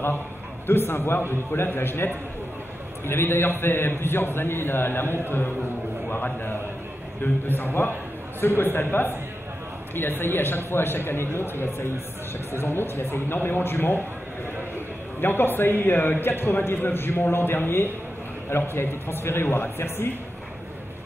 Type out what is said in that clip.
De Saint-Voire, de Nicolas de la Genette. Il avait d'ailleurs fait plusieurs années la monte au haras de Saint-Voire. Ce Coastal Pass, il a sailli à chaque fois, à chaque année de monte, il a sailli chaque saison de monte, il a sailli énormément de juments. Il a encore sailli 99 juments l'an dernier, alors qu'il a été transféré au haras de Cercy.